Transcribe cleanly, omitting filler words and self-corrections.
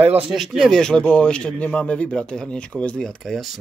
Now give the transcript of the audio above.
Aj vlastne ešte nevieš, lebo ešte nemáme vybraté hrniečkové zdvíhatka, jasné.